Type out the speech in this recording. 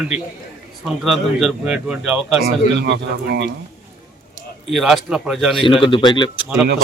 సంక్రాంతిని జరుపుకునేటువంటి అవకాశాన్ని కల్పించినటువంటి ఈ రాష్ట్ర ప్రజానీకానికి మరొక.